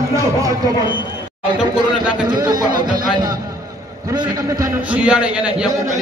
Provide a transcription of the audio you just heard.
Autan Corona zaka ce ko autan Ali? Shi yaron yana iya ƙoƙari.